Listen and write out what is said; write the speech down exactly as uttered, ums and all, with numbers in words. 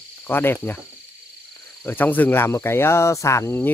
Quá đẹp nhỉ. Ở trong rừng làm một cái sàn như.